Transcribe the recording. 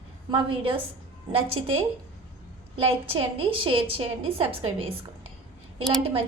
మా వీడియోస్ నచ్చితే లైక్ చేయండి, షేర్ చేయండి, సబ్స్క్రైబ్ చేసుకోండి. ఇలాంటి మంచి.